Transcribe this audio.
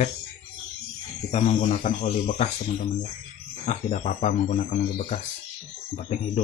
Kita menggunakan oli bekas teman-teman ya. Ah, tidak apa-apa menggunakan oli bekas, yang penting hidup.